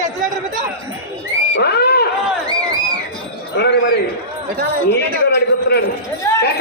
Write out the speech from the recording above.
ఆ! చూడండి మరి నీట్గా నడిపిస్తున్నాడు.